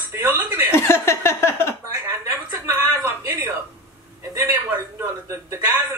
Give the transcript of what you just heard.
Still looking at them. Like, I never took my eyes off any of them. And then they were, you know, the guys in